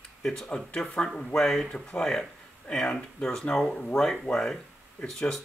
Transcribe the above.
It's a different way to play it, and there's no right way. It's just